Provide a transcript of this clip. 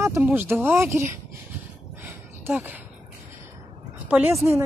Может, до лагеря. Так, полезные.